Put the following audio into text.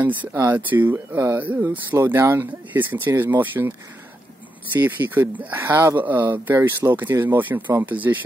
To slow down his continuous motion, see if he could have a very slow continuous motion from position.